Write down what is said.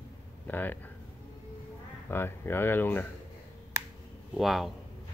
Đấy. Rồi, gỡ ra luôn nè. Wow.